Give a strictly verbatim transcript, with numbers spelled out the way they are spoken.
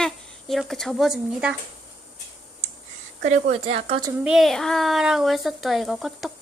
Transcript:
이렇게 접어줍니다. 그리고 이제 아까 준비하라고 했었죠. 이거 커터.